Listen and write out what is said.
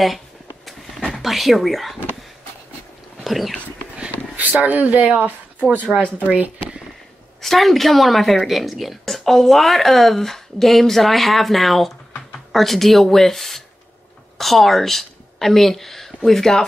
But here we are. Putting it on. Starting the day off, Forza Horizon 3. Starting to become one of my favorite games again. A lot of games that I have now are to deal with cars. I mean, we've got